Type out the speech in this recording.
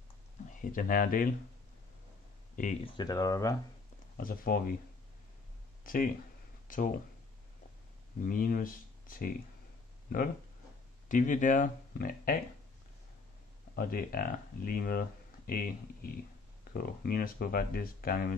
I den her del, E, det der, og så får vi T2 minus T0 divideret med A, og det er lige med E i K minus K faktisk gange med.